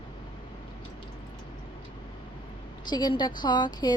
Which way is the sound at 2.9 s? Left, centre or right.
Centre.